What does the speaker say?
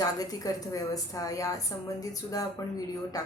जागतिक अर्थव्यवस्था या संबंधित सुद्धा आपण व्हिडिओ टाकतो.